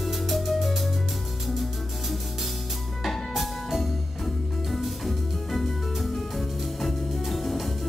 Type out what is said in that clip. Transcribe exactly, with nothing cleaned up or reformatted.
(no speech)